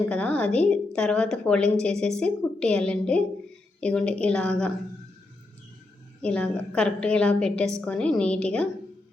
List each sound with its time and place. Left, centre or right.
0.0 s a woman's voice: centre
6.2 s a woman's voice: centre